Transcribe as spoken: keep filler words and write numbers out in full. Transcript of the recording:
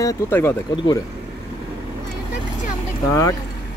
Tutaj Wadek, od góry. Ja tak chciałam tego. Tak.